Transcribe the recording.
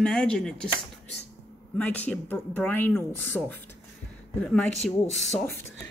Imagine it just makes your brain all soft. That it makes you all soft.